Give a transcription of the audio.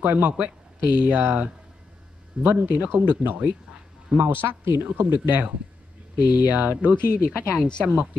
Quay mộc ấy thì vân thì nó không được nổi, màu sắc thì nó cũng không được đều. Thì đôi khi thì khách hàng xem mộc thì